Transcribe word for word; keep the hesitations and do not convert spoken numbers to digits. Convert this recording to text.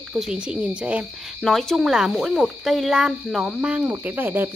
Cô chú anh chị nhìn cho em. Nói chung là mỗi một cây lan nó mang một cái vẻ đẹp.